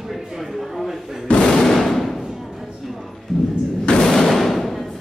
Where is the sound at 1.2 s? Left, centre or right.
Left.